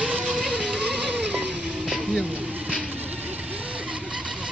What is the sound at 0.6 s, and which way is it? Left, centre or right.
Vehicle, right.